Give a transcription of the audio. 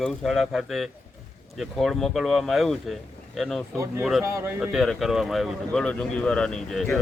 ગૌશાળા ખાતે જે ખોળ મોકલવામાં આવ્યું છે એનું શુભ મુહૂર્ત અત્યારે કરવામાં આવ્યું છે. બોલો જુંગીવાળાની જય.